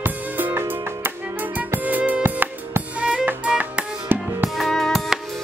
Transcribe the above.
(no speech)